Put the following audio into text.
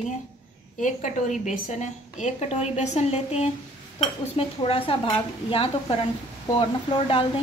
एक कटोरी बेसन है, एक कटोरी बेसन लेते हैं तो उसमें थोड़ा सा भाग या तो कॉर्नफ्लोर डाल दें।